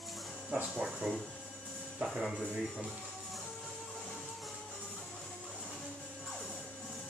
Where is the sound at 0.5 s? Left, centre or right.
Centre.